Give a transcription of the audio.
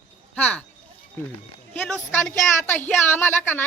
हा, हे लुस्कान की आता हे आम्हाला का नाही.